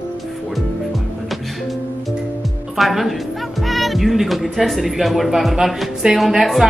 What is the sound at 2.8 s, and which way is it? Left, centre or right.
Speech, centre.